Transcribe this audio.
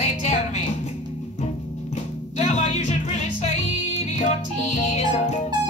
They tell me, Della, you should really save your tears.